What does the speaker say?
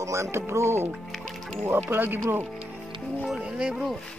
Mantep bro. Wah, apa lagi bro? Wah, lele bro.